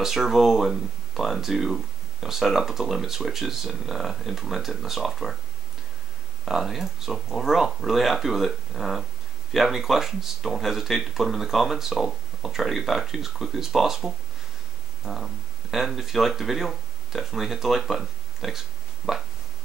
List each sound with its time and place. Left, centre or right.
0.0 s speech: centre
6.5 s speech: centre
19.0 s a sound: centre